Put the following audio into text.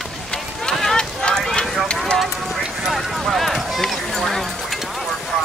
Take it to your room.